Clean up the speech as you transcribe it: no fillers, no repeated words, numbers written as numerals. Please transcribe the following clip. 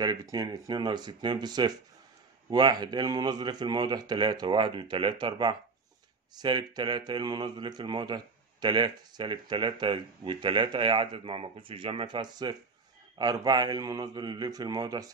سالب 2، 2 ناقص 2 بصفر. 1 المناظر في الموضع 3، 1 و3 4. سالب 3 المناظر في الموضع 3، سالب 3 و3 أي عدد مع معكوس الجمع فيها الصفر. 4 المناظر اللي في الموضع.